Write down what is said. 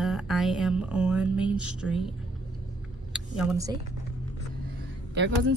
I am on Main Street. Y'all want to see? There goes.